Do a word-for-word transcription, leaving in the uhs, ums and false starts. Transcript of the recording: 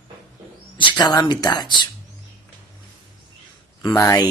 de calamidade. Mas.